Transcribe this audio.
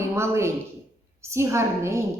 Маленькі, всі гарненькі.